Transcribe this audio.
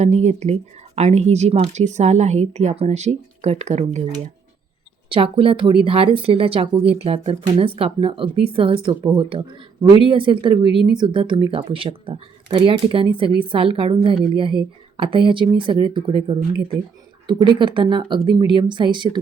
घेतले आणि ही जी मागची साल आहे ती आपण अशी कट करून घेऊया. चाकूला थोडी धार असलेला चाकू घेतला तर फणस कापणं अगदी सहज सोपं होतं. विळी असेल तर विळीनीसुद्धा तुम्ही कापू शकता. तर या ठिकाणी सगळी साल काढून झालेली आहे. आता ह्याचे मी सगळे तुकडे करून घेते. तुकडे करताना अगदी मीडियम साईजचे.